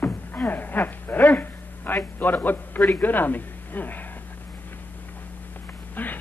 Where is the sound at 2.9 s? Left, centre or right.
Left.